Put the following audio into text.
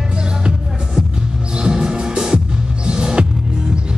(no speech)